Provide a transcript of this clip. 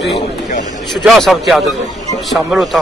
शुजा साहब की क़यादत में शामिल होता।